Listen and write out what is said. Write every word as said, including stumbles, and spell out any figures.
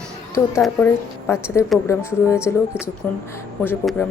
তো তারপরে বাচ্চাদের প্রোগ্রাম শুরু হয়েছিল, কিছুক্ষণ বসে প্রোগ্রাম।